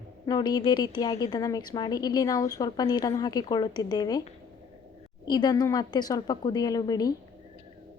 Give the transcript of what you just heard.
ನೋಡಿ, ಇದೇ ರೀತಿಯಾಗಿ ಇದನ್ನು ಮಿಕ್ಸ್ ಮಾಡಿ. ಇಲ್ಲಿ ನಾವು ಸ್ವಲ್ಪ ನೀರನ್ನು ಹಾಕಿಕೊಳ್ಳುತ್ತಿದ್ದೇವೆ. ಇದನ್ನು ಮತ್ತೆ ಸ್ವಲ್ಪ ಕುದಿಯಲು ಬಿಡಿ.